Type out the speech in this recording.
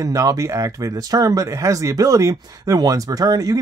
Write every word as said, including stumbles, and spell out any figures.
Cannot be activated this turn, but it has the ability that once per turn, you can